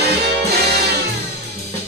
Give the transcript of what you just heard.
(no speech)